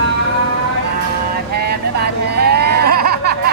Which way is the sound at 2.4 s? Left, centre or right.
Right.